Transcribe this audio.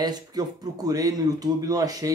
Porque eu procurei no YouTube e não achei.